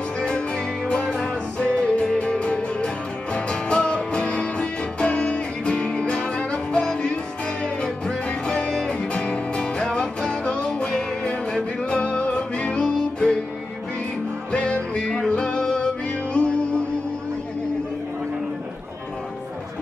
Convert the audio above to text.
In me when I say, oh, pretty baby, now that I found you, stay, pretty baby. Now I found a way, let me love you, baby. Let me love you.